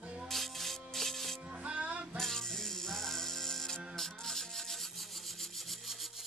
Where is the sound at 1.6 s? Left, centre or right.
Right.